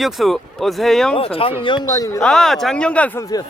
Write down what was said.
유격수 오세영 선수. 장영관입니다. 아, 장영관 선수였.